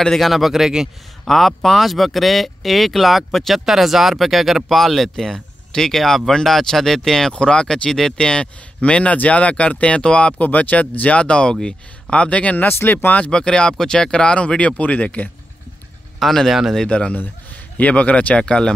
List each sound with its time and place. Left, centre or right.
0.2 s speech: centre
1.2 s speech: centre; by 10.3 s left
10.4 s speech: left
12.6 s speech: left
13.1 s speech: left
16.2 s speech: centre
16.7 s speech: centre
18.4 s speech: centre